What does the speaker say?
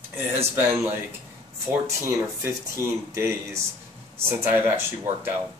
It has been like 14 or 15 days since I've actually worked out.